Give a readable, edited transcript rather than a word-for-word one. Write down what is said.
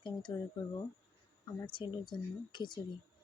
আমি তৈরি করব আমার ছেলের জন্য খিচুড়ি।